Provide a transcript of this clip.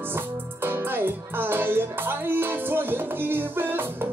I and I for your evil.